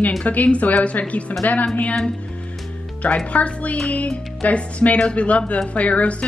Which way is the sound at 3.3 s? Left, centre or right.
Left.